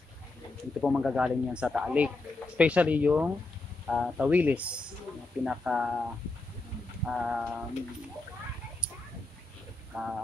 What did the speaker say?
Dito po manggagaling yan sa Taal Lake. Especially yung Tawilis, yung pinaka